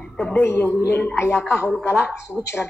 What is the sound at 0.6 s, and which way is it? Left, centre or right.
Speech, left.